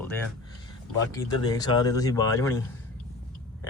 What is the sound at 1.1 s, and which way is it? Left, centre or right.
Speech, centre.